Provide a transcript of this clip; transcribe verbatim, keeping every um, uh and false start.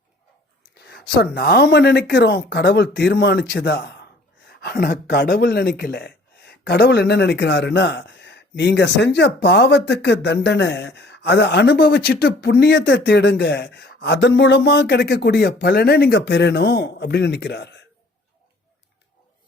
So நாம் நினைக்கிறோம் கடவுள் தீர்மானிச்சதா, ஆனால் கடவுள் நினைக்கல. கடவுள் என்ன நினைக்கிறாருன்னா, நீங்கள் செஞ்ச பாவத்துக்கு தண்டனை, அதை அனுபவிச்சுட்டு புண்ணியத்தை தேடுங்க, அதன் மூலமாக கிடைக்கக்கூடிய பலனை நீங்கள் பெறணும் அப்படின்னு நினைக்கிறாரு.